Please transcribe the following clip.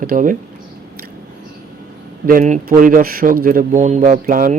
হবে। দেন পরিদর্শক, যেটা বন বা প্ল্যান।